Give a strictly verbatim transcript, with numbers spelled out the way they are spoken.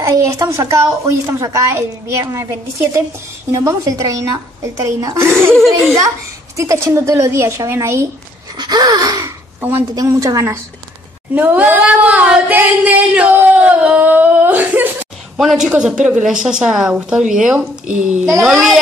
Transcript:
Eh, estamos acá, hoy estamos acá el viernes veintisiete y nos vamos el treinta, el treinta, el treinta. Estoy tachando todos los días, ya ven ahí. Aguante, tengo muchas ganas. ¡No vamos a tener todo! Bueno chicos, espero que les haya gustado el video y no olviden.